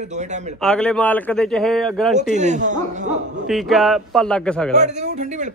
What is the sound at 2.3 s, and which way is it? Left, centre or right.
Speech, right.